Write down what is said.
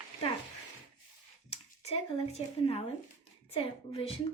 Так, це колекція пенали. Це вишенка.